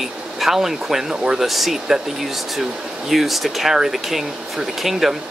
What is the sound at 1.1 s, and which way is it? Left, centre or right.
Speech, centre.